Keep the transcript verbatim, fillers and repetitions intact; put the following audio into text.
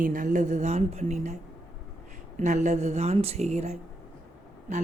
நீ நல்லதுதான் பண்ணினாய், நல்லதுதான் செய்கிறாய்.